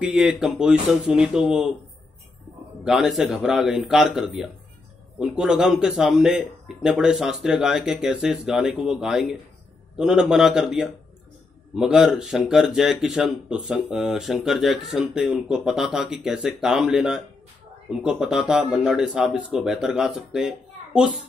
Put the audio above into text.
ये कंपोजिशन सुनी तो वो गाने से घबरा गए, इनकार कर दिया। उनको लगा उनके सामने इतने बड़े शास्त्रीय गायक है, कैसे इस गाने को वो गाएंगे, तो उन्होंने मना कर दिया। मगर शंकर जयकिशन तो शंकर जयकिशन थे, उनको पता था कि कैसे काम लेना है, उनको पता था मन्ना डे साहब इसको बेहतर गा सकते हैं। उस